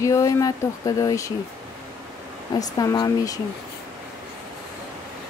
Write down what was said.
ویدیوی ما توخ کدوی شی از تمامی شی.